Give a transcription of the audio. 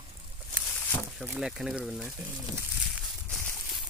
সবগুলো একখানে করবেন না?